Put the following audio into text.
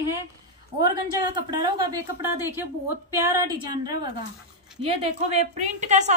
है। ऑर्गेंजा का कपड़ा रहेगा बे, कपड़ा देखिए बहुत प्यारा डिजाइन रहेगा। ये देखो वे प्रिंट के साथ।